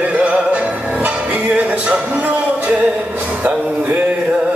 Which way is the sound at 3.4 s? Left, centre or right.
Right.